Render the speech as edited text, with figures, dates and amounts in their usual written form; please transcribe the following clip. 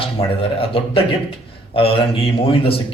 ಮಾಡಿದ್ದಾರೆ. ಆ ದೊಡ್ಡ ಗಿಫ್ಟ್ ನನಗೆ ಈ ಮೂವಿಯಿಂದ ಸಿಕ್ಕಿದೆ.